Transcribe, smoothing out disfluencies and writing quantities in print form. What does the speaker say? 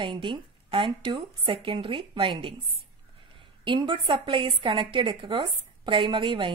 Winding and two secondary windings. Input supply is connected across primary winding.